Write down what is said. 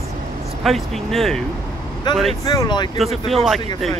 It's supposed to be new. Doesn't it feel like it? Does it feel like it new?